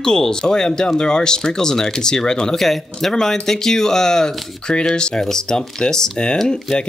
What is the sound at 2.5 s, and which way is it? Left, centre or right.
Speech, centre.